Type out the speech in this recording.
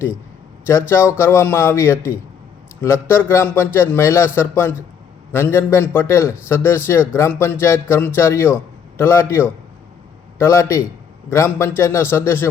ચર્ચાઓ કરવામાં આવી હતી. લખતર ગ્રામ પંચાયત મહિલા સરપંચ રંજનબેન પટેલ, સદસ્ય, ગ્રામ પંચાયત કર્મચારીઓ, તલાટી, ગ્રામ પંચાયતના સદસ્યો.